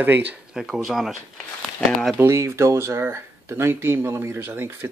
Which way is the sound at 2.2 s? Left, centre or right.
Right.